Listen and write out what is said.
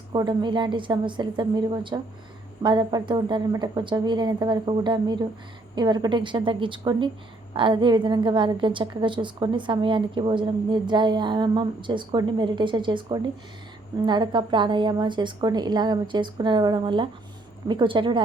కోవడం ఇలాంటి సమస్యలతో మీరు కొంచెం బాధపడుతూ ఉంటారనమాట. కొంచెం వీలైనంత వరకు కూడా మీరు మీ వరకు టెన్షన్ తగ్గించుకొని, అదేవిధంగా ఆరోగ్యం చక్కగా చూసుకోండి. సమయానికి భోజనం, నిద్ర, వ్యాయామం చేసుకోండి, మెడిటేషన్ చేసుకోండి, నడక, ప్రాణాయామం చేసుకోండి. ఇలాగ మీరు చేసుకుని వల్ల మీకు వచ్చేటువంటి.